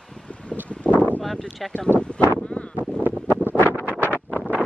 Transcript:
We'll have to check them.